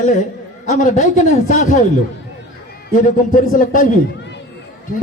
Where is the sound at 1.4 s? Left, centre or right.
Left.